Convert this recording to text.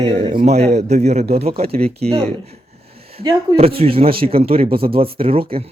Має довіри до адвокатів, які Добре. Дякую. дуже працюють в нашій конторі, бо за 23 роки.